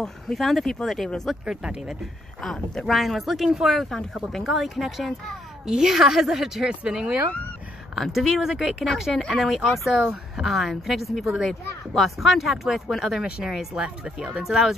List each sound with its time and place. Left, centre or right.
0.0 s speech: centre
1.5 s a woman's voice: centre
2.4 s speech: centre
2.9 s speech: centre
3.4 s a woman's voice: centre
6.7 s speech: right
7.9 s a woman's voice: centre